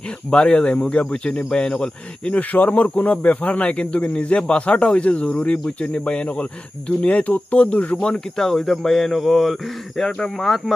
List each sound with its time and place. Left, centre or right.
0.3 s speech: centre
2.4 s speech: left
8.2 s speech: centre